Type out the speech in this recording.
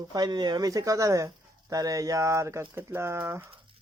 Finally અમે ચકાવતા ને તારે યાર કાંઈક કેટલા.